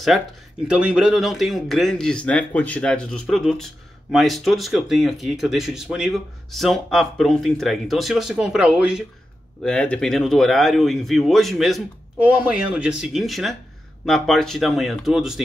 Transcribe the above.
Certo? Então, lembrando, eu não tenho grandes, né, quantidades dos produtos, mas todos que eu tenho aqui, que eu deixo disponível, são a pronta entrega. Então, se você comprar hoje, dependendo do horário, envio hoje mesmo ou amanhã no dia seguinte, né? Na parte da manhã, todos têm.